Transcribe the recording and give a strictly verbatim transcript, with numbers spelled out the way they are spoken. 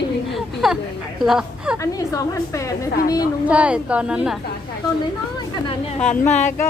เหรอ อันนี้สองพันแปดในที่นี่หนูงง ใช่ตอนนั้นน่ะ ต้นน้อยๆขนาดเนี้ย ผ่านมาก็